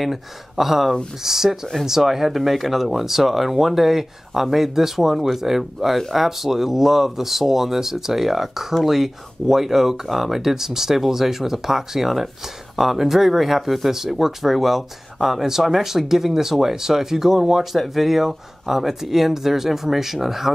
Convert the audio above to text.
Sit, and so I had to make another one. So on one day I made this one with I absolutely love the sole on this. It's a curly white oak. I did some stabilization with epoxy on it, and very, very happy with this. It works very well. And so I'm actually giving this away. So if you go and watch that video, at the end there's information on how